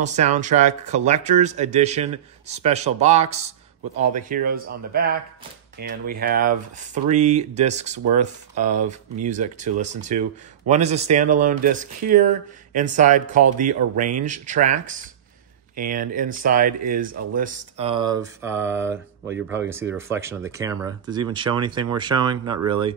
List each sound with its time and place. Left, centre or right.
0.0 s speech: centre